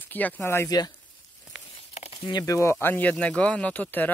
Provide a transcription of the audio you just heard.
Jak na live'ie nie było ani jednego, no to teraz.